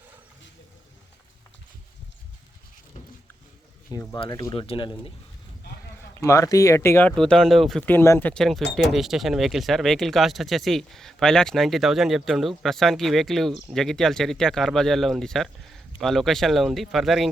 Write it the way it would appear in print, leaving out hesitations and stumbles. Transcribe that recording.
ఈ బానెట్ కూడా ఒరిజినల్ ఉంది. Maruti Ertiga, 2015 manufacturing, 15 registration vehicle sir. Vehicle cost వచ్చేసి 5,90,000 చెప్తుండు. ప్రస్తుతానికి వెహికల్ జగిత్యాల చరిత్ర కార్ బజార్లో ఉంది సార్, మా లొకేషన్లో ఉంది. ఫర్దర్.